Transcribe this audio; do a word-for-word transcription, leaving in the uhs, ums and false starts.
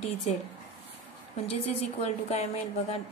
D Z. म्हणजेच is equal to काय मिळेल बघा.